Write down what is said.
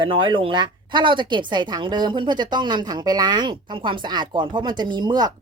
น้อยลงละ ถ้าเราจะเก็บใส่ถังเดิมเพื่อนๆจะต้องนำถังไปล้างทำความสะอาดก่อนเพราะมันจะมีเมือก